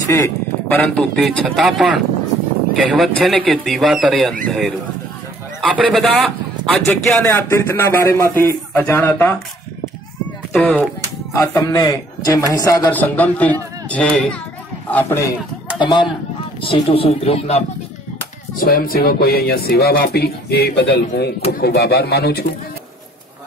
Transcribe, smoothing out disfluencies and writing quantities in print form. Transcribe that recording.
છે, પરંતુ તે છતાં પણ કહેવત છે ને કે દીવા તરે અંધેરું. આપણે બધા આ જગ્યા અને આ તીર્થના બારેમાંથી અજાણ હતા, તો આ તમને જે મહીસાગર સંગમ તીર્થ જે આપણે તમામ C2C ગ્રુપના સ્વયંસેવકોએ અહીંયા સેવા આપી એ બદલ હું ખૂબ ખૂબ આભાર માનું છું.